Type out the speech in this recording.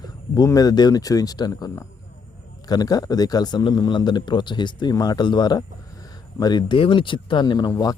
భూమి మీద దేవుని చూపించడానికి ఉన్నాం. కనుక ఉదయకాల సమయంలో మిమ్మల్ని అందరినీ ప్రోత్సహిస్తూ ఈ మాటల ద్వారా మరి దేవుని చిత్తాన్ని మనం.